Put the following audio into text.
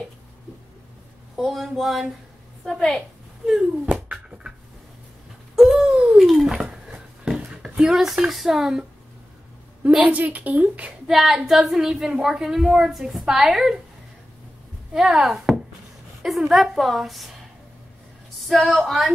Hole in one. Stop it. Ooh. Ooh. Do you want to see some magic ink? That doesn't even work anymore. It's expired. Yeah. Isn't that boss? So I'm